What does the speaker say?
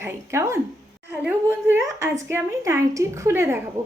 কেমন? হ্যালো বন্ধুরা, আজকে আমি নাইটি খুলে দেখাবো।